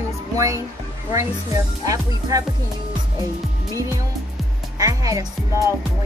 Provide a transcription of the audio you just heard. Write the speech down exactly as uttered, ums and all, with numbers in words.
Use one Granny Smith apple. You probably can use a medium. I had a small green.